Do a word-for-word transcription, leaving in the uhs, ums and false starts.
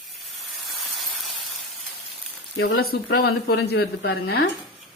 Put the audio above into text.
எவ்வளவு சூப்பரா வந்து பொரிஞ்சு வருது பாருங்க.